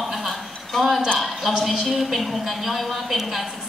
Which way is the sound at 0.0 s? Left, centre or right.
Centre.